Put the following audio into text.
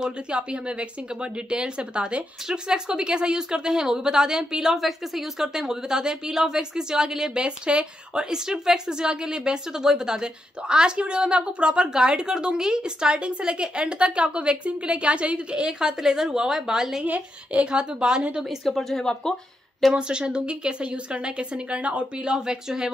बोल रही थी आप ही हमें वैक्सिंग के बाद डिटेल से बता दें, स्ट्रिप्स वैक्स को भी कैसे यूज करते हैं वो भी बता दें, पील ऑफ वैक्स कैसे यूज करते हैं वो भी बता दें, पील ऑफ वैक्स किस जगह के लिए बेस्ट है और स्ट्रिप वैक्स किस जगह के लिए बेस्ट है तो वो भी बता दें। तो आज की वीडियो में मैं आपको प्रॉपर गाइड कर दूंगी स्टार्टिंग से लेके एंड तक कि आपको वैक्सिंग के लिए क्या चाहिए, क्योंकि एक हाथ पे लेजर हुआ हुआ है, बाल नहीं है, एक हाथ में बाल है, तो इसके ऊपर जो है वो आपको डेमोन्स्ट्रेशन दूंगी कैसे यूज करना है कैसे नहीं करना। और पील ऑफ वैक्स जो है।